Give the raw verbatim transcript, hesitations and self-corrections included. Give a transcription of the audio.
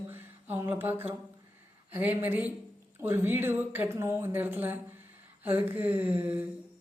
அவங்கள பார்க்குறோம். அதேமாரி ஒரு வீடு கட்டணும் இந்த இடத்துல, அதுக்கு.